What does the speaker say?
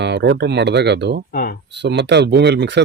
Rotor ಮಾಡಿದಾಗ ಅದು so ಮತ್ತೆ ಅದು ಭೂಮಿಯಲ್ಲಿ ಮಿಕ್ಸ್.